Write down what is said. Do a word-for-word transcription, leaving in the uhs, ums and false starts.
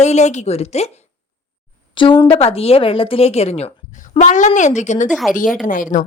യിലേക്ക് കൊരുത്ത് ചൂണ്ട പതിയെ വെള്ളത്തിലേക്ക് എറിഞ്ഞു. വള്ളം നിയന്ത്രിക്കുന്നത് ഹരിയേട്ടനായിരുന്നു.